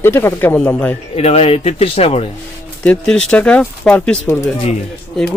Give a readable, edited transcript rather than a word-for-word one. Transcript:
এটা কত কেমন দাম ভাই? এটা ভাই 33 টাকা পড়ে। 33 টাকা পার পিস পড়বে। জি। এগুলো।